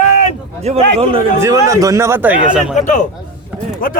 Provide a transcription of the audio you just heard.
জীবনটা ধন্যবাদ হয়ে গেছে আমার। কত কত?